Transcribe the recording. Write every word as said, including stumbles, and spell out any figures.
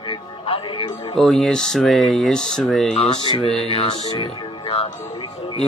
ஓ இயேசுவே, இயேசுவே, இயேசுவே, இயேசுவே.